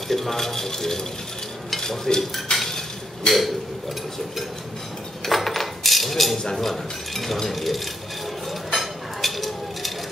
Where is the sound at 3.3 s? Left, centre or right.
Left.